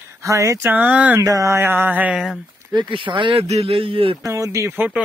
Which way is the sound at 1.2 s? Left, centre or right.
Right.